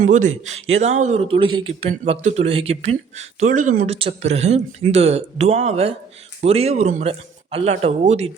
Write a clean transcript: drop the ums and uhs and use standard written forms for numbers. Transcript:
போது ஏதாவது ஒரு தொழுகைக்கு பின், வக்து தொழுகைக்கு பின் தொழுது முடித்த பிறகு இந்த துவாவை ஒரே ஒரு முறை அல்லாட்ட ஓதிட்டு.